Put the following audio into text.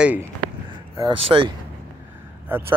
Hey, I say, I